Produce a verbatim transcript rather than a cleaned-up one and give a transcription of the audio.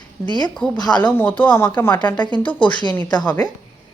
দিয়ে খুব ভালো মতো আমাকে মাটনটা কিন্তু কষিয়ে নিতে হবে।